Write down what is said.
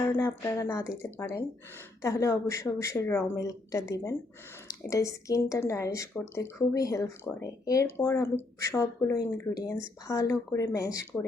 কারণে আপনারা না দিতে পারেন, তাহলে অবশ্যই অবশ্যই র মিল্কটা দিবেন। এটা স্কিনটা নারিশ করতে খুবই হেল্প করে। এরপর আমি সবগুলো ইনগ্রিডিয়েন্টস ভালো করে ম্যাশ করে।